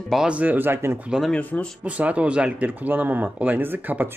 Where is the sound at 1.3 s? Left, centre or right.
Left.